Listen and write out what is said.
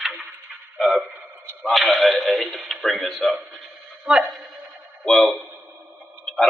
Mama, I hate to bring this up. What? Well, I